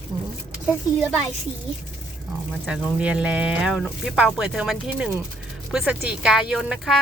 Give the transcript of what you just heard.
ใช้สีระบายสี ออกมาจากโรงเรียนแล้ว พี่เปาเปิดเทอมวันที่1พฤศจิกายนนะคะ